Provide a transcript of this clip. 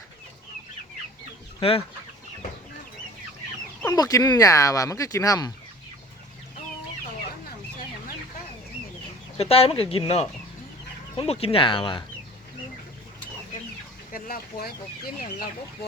ฮะ มันบ่กินหญ้าว่ะ มันก็กินห้ำ เอาเขาเอาน้ำใส่ให้มันตายจังได๋ กระต่ายมันก็กินเนาะ มันบ่กินหญ้าว่ะ กันเราปล่อยก็กิน เราบ่ปล่